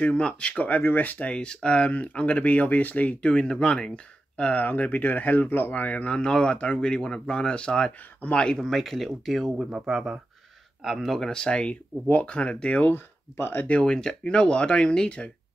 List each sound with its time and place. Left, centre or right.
0.0 s speech: centre
6.1 s speech: centre
8.7 s speech: centre
9.6 s speech: centre; by 12.9 s left
12.9 s speech: left
13.7 s speech: centre